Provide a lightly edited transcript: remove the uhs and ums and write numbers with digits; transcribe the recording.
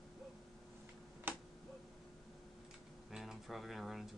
Man, I'm probably gonna run into